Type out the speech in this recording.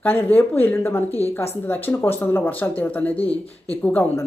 కానీ రేపు ఎల్లుండి మనకి కాసింత దక్షిణ కోస్తాంధ్రలో వర్షాల తీవ్రత అనేది ఎక్కువగా ఉండను.